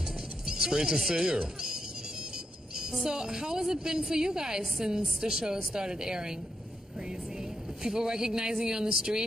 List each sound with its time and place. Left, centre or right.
0.5 s a woman's voice: centre